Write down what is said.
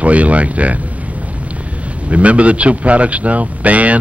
For you like that. Remember the two products now? Ban.